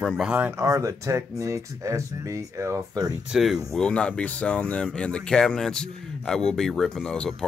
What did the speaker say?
From behind are the Technics SBL32. Will not be selling them in the cabinets. I will be ripping those apart.